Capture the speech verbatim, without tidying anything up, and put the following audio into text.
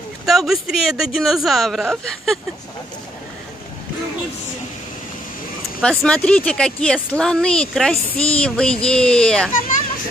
Кто быстрее до динозавров? Посмотрите, какие слоны красивые!